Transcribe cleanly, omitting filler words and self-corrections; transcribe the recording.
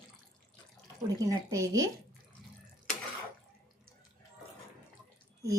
ఉడికినట్టే ఇది. ఈ.